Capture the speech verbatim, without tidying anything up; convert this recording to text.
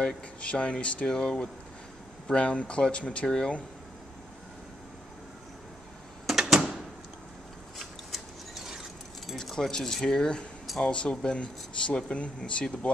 Shiny steel with brown clutch material. These clutches here also been slipping. You can see the black.